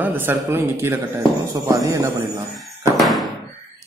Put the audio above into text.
இந்த சர்க்கிளும் இங்கே கீழே கட் ஆயிருக்கும். ஸோ இப்போ அதையும் என்ன பண்ணிடலாம், கட் பண்ணிடலாம்.